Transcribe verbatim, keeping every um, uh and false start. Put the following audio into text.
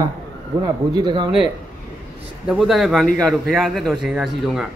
ခုနဘိုးကြီးတကောင်နဲ့တပုတ်တဲ့ဗန္တိကတို့ဘုရားသက်တော်ရှင်ရရှိတုန်းက။